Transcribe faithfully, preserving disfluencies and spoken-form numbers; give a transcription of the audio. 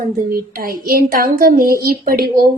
வந்துவிட்டாய். என் தங்கமே, இப்படி.